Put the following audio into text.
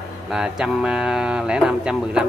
Là 105, 115.